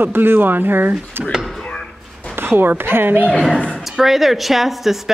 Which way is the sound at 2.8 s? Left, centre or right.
Right.